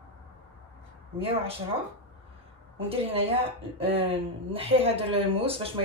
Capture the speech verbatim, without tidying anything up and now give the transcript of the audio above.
مية وعشرة. وندير هنايا آه، نحي هذا الموس باش ما.